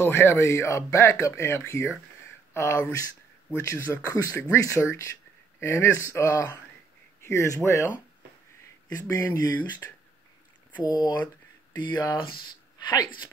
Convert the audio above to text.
Have a backup amp here, which is Acoustic Research, and it's here as well. It's being used for the height.